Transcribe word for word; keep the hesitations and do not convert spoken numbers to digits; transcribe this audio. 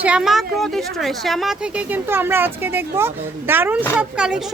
শ্যামা cloth স্টোরে। শ্যামা থেকে কিন্তু আমরা আজকে দেখব দারুণ সব কালেকশন।